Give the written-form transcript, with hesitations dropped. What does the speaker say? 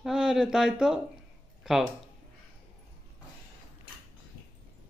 আরে তাই তো, খাও।